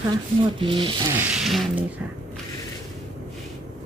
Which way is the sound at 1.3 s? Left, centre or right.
Centre.